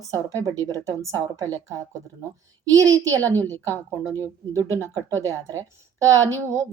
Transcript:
ರೂಪಾಯಿ ಬಡ್ಡಿ ಬರುತ್ತೆ, 1,000 ರೂಪಾಯಿ ಲೆಕ್ಕ ಹಾಕಿದ್ರು. ಈ ರೀತಿ ಎಲ್ಲ ನೀವು ಲೆಕ್ಕ ಹಾಕ್ಕೊಂಡು ನೀವು ದುಡ್ಡನ್ನು ಕಟ್ಟೋದೇ ಆದರೆ ನೀವು.